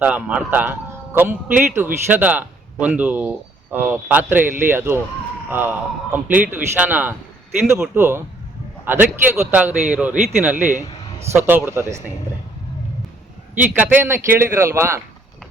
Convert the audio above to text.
ಮಾಡ್ತಾ ಕಂಪ್ಲೀಟ್ ವಿಷದ ಒಂದು ಪಾತ್ರೆಯಲ್ಲಿ ಅದು ಕಂಪ್ಲೀಟ್ ವಿಷನ ತಿಂದುಬಿಟ್ಟು ಅದಕ್ಕೆ ಗೊತ್ತಾಗದೇ ಇರೋ ರೀತಿನಲ್ಲಿ ಸತ್ತೋಗ್ಬಿಡ್ತದೆ ಸ್ನೇಹಿತರೆ. ಈ ಕಥೆಯನ್ನು ಕೇಳಿದ್ರಲ್ವಾ?